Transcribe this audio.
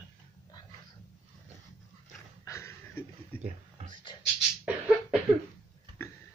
Ya, vamos a echar.